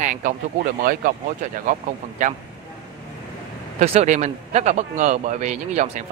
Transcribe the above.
Cộng số cũ đời mới cộng hỗ trợ trả góp 0%. Thực sự thì mình rất là bất ngờ bởi vì những cái dòng sản phẩm.